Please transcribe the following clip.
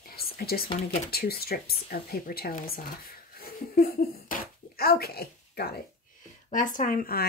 I just want to get two strips of paper towels off. Okay, got it. Last time I